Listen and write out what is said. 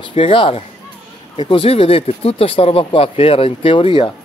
Spiegare. E così vedete tutta sta roba qua che era in teoria.